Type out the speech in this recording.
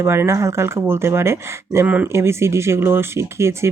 পারে না, হালকা হালকা বলতে পারে, যেমন ABCD সেগুলো শিখিয়েছি।